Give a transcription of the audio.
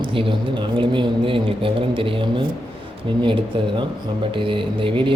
இது வந்து நாங்களுமே வந்து எங்களுக்கு விவரம் தெரியாமல் நின்று எடுத்தது தான். பட் இது இந்த வீடியோ.